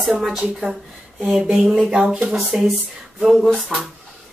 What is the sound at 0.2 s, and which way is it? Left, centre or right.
Hands, centre.